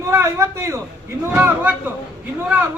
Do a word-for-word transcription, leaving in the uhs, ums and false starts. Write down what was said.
ಇನ್ನೂರ ಐವತ್ತೈದು, ಇನ್ನೂರ ಅರವತ್ತು, ಇನ್ನೂರ.